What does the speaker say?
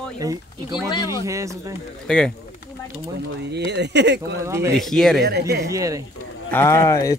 ¿Y cómo dirige eso usted? ¿De qué? ¿Cómo dirige? Digiere. Digiere. Ah,